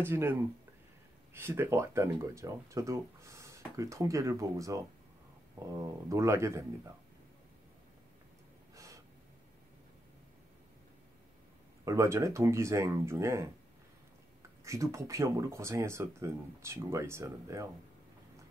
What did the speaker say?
지는 시대가 왔다는 거죠. 저도 그 통계를 보고서 놀라게 됩니다. 얼마 전에 동기생 중에 귀두포피염으로 고생했었던 친구가 있었는데요.